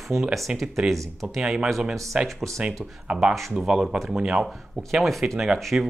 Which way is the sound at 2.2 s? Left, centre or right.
Centre.